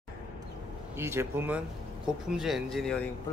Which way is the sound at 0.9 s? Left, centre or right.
Centre.